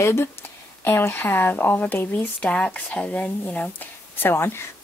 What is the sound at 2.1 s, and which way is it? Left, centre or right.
Speech, left.